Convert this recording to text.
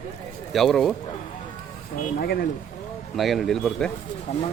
ಯಾವರವು? ನಾಗೇನಹಳ್ಳಿ. ನಾಗೇನಹಳ್ಳಿ. ಎಲ್ಲಿ ಬರುತ್ತೆ?